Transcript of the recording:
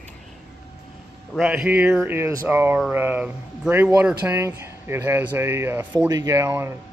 Right here is our gray water tank. It has a 40-gallon